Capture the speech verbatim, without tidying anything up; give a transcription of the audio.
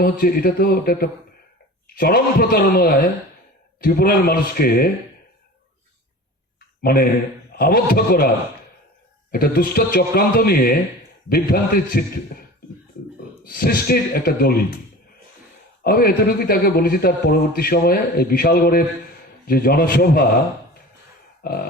হচ্ছে এটা তো এটা একটা চরম প্রতারণায় ত্রিপুরার মানুষকে মানে আবদ্ধ করার একটা দুষ্ট চক্রান্ত নিয়ে বিভ্রান্তির সৃষ্টির একটা দলিল। আমি এতটুকুই তাকে বলেছি। তার পরবর্তী সময়ে এই বিশালগড়ের যে জনসভা।